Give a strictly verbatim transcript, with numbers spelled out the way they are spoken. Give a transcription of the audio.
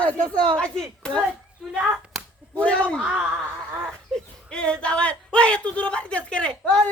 আইছি। এই, তুই না ওরে বাবা, এ জ্বালায় ওই এত দূরে বাড়ি দেশ কে রে?